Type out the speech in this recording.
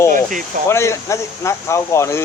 เกิน42 เพราะน่าจะคราวก่อนคือ